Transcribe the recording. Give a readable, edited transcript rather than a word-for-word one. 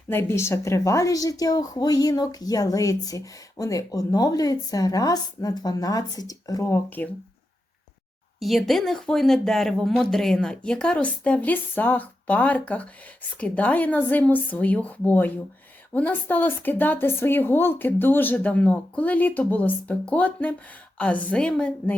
Найбільша тривалість життя у хвоїнок – ялиці. Вони оновлюються раз на 12 років. Єдине хвойне дерево – модрина, яка росте в лісах, парках, скидає на зиму свою хвою. Вона стала скидати свої голки дуже давно, коли літо було спекотним, а зими.